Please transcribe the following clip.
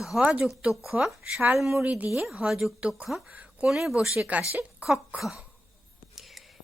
হ যুক্ত খ, শালমুড়ি দিয়ে হ যুক্ত খ, কোণে বসে কাশে খ খ।